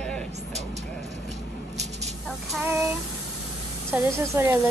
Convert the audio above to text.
So good. Okay, so this is what it looks.